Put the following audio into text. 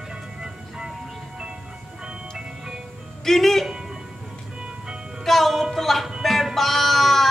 Kini kau telah bebas.